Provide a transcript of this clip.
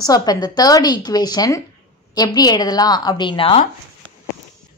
so அப்போ இந்த third equation எப்படி எழுதலாம் அப்படின்னா,